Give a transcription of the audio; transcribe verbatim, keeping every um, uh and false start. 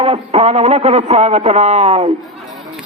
స్థానంలో కొనసాగుతున్నాయి.